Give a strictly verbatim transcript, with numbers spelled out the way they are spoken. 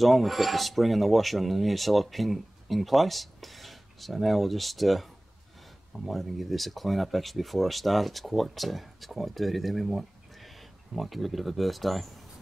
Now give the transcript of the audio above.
On, we've got the spring and the washer and the new Select pin in place. So now we'll just, uh, I might even give this a clean up actually before I start. It's quite, uh, it's quite dirty there. We might, I might give it a bit of a birthday.